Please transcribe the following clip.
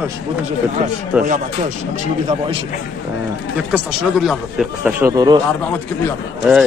Budenjal 12. 16. 14. Aqa-c 24. Tiqqest 10 duru ya rbeɛ. Tiqqest 10 duru. Rbeɛ wa tekk bu rbeɛ.